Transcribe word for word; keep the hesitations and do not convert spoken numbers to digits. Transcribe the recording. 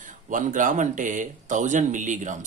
One gram అంటే thousand milligrams.